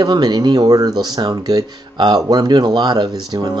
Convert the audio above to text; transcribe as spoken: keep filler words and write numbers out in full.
Of them in any order, they'll sound good. Uh, what I'm doing a lot of is doing